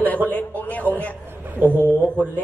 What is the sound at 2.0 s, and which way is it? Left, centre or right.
Speech, left.